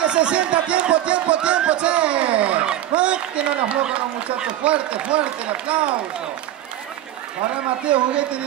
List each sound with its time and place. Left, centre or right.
0.0 s music: right
4.6 s a man's voice: right
7.8 s a man's voice: right